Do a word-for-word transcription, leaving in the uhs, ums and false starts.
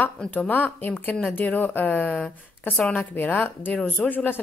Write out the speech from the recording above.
نتوما يمكن ديروا آه كسرونه كبيرة، ديروا زوج ولا.